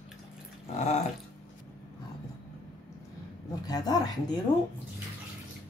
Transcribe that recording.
Voilà هكذا. درك هذا راح نديرو.